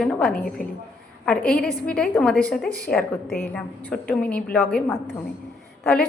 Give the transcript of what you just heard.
জন্য বানিয়ে ফেলি। আর এই রেসিপিটাই তোমাদের সাথে শেয়ার করতে এলাম ছোট্ট মিনি ব্লগের মাধ্যমে। তাহলে।